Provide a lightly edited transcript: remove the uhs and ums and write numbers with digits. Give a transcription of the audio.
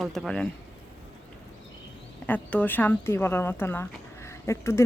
বলতে পারেন। এত শান্তি বলার মতো না। একটু দিন।